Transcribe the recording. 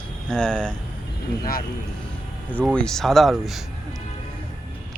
হ্যাঁ, রুই, সাদা রুই।